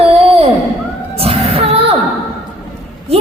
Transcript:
참.